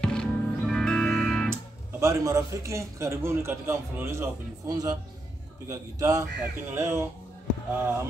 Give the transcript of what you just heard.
Habari marafiki, karibuni katika mfululizo wa kujifunza kupiga gitaa, lakini leo.